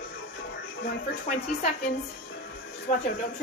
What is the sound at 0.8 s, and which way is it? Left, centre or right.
Speech, left.